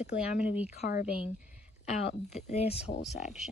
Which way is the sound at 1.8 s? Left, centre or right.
Centre.